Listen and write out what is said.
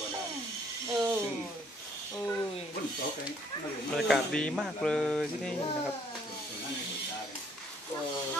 เออ เอ้ย บรรยากาศดีมากเลยที่นี่นะครับ